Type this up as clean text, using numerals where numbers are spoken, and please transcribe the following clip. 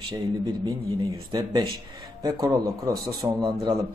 51 bin, yine %5. Ve Corolla Cross'la sonlandıralım.